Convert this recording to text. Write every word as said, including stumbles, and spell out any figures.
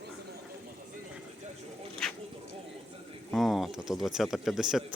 О, то то двадцята п'ятдесят.